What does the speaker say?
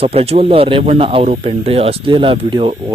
ಪ್ರಜ್ವಲ್ ರೇವಣ್ಣ ಅವರು ಪೆನ್ಡ್ರೈವ್ ಅಶ್ಲೀಲ ವಿಡಿಯೋ.